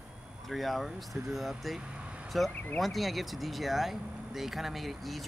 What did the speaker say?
3 hours to do the update. So one thing I give to DJI, they kind of make it easier.